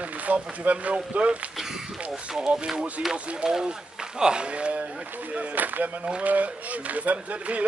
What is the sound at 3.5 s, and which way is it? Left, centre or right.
Speech, centre.